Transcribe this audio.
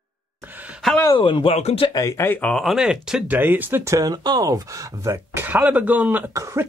Hello and welcome to AAR On Air. Today it's the turn of the Kalibrgun Cricket.